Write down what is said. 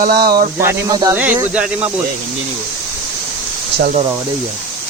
और पानी में डाल के। ગુજરાતીમાં બોલ. હિન્દી નહીં બોલ. ચાલ તો રવા દે યાર.